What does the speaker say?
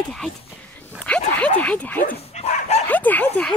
Hajde, hajde, hajde, hajde, hajde, hajde, hajde, hajde.